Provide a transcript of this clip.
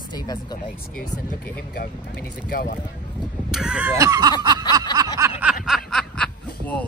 Steve hasn't got that excuse, and look at him go. I mean, he's a goer. Whoa.